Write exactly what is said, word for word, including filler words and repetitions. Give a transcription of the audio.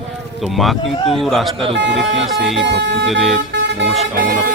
তো মা কিন্তু রাস্তার উপরেতেই সেই ভক্তদের মনস্কামনা।